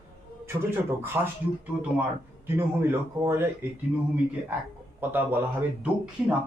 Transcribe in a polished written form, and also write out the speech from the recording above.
ছোট ছোট ঘাসযুক্ত তোমার তৃণভূমি লক্ষ্য করা যায়। এই তৃণভূমিকে এক কথা বলা হবে দক্ষিণ।